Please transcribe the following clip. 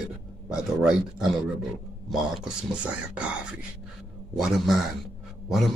By the Right Honorable Marcus Mosiah Garvey. What a man. What a